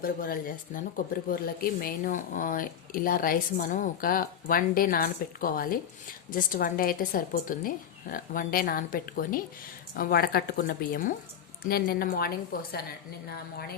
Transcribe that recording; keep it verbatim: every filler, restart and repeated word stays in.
కొబ్బరి బూరెలు చేస్తున్నాను. కొబ్బరి బూరెలకి మెయిన్ ఇలా రైస్ మనం ఒక one day నానపెట్టుకోవాలి. Just one day అయితే సరిపోతుంది. వన్ డే నానపెట్టుకొని వడకట్టుకున్న బియ్యము నేను నిన్న మార్నింగ్ పోసాను. నిన్న మార్నింగ్.